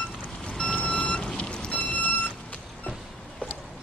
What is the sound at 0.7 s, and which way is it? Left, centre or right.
Vehicle, left.